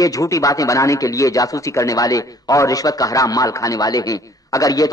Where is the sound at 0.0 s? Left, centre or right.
Left.